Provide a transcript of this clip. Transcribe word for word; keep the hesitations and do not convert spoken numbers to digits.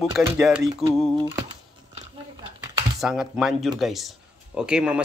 Bukan jariku. Sangat manjur guys. Oke, Mama.